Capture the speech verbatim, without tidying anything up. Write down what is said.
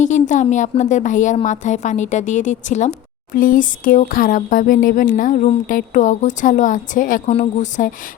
কিন্তু আমি আপনাদের ভাইয়ার মাথায় পানিটা দিয়ে দিচ্ছিলাম। প্লিজ কেউ খারাপভাবে নেবেন না, রুমটা একটু অগোছালো আছে, এখনও গুছায়।